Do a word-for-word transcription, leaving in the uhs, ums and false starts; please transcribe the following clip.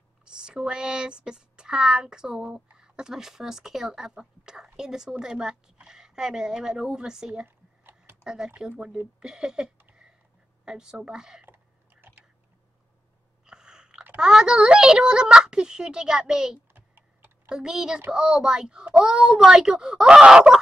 Squares, Mister Tank. That's my first kill ever in this whole day match. I'm, a, I'm an overseer. And I killed one dude. I'm so bad. Ah, the leader of the map is shooting at me. The leader's, oh my, oh my god, oh!